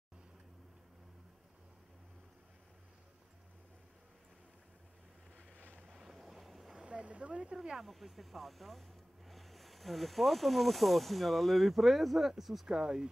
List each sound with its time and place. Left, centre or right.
5.9 s boat: centre
6.8 s boat: right
7.5 s speech: centre
7.8 s speech: centre